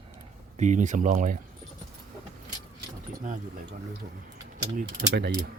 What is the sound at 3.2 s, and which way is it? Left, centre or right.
Speech, right.